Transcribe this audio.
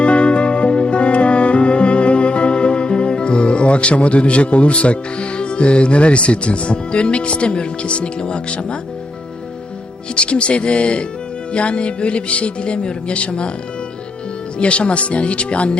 O akşama dönecek olursak neler hissettiniz? Dönmek istemiyorum kesinlikle o akşama. Hiç kimseye de yani böyle bir şey dilemiyorum, yaşamasın yani hiçbir anne.